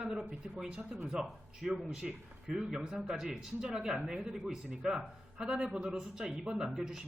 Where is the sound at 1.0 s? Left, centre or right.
Centre.